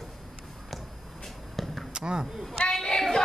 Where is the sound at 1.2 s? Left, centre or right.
Centre.